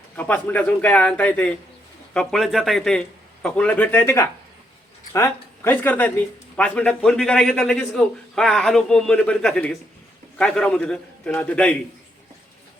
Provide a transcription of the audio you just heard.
का 5 मिनिटात जाऊन काय आणता येते का? पळत जाता येते का? कोणाला भेटता येते का? हां, काहीच करता येत नाही. 5 मिनिटात फोन बी करायला गेलं तर लगेच हा हॅलो म्हणेपर्यंत जाते लगेच. काय करावं म्हणते तर त्यांना आता डायरी.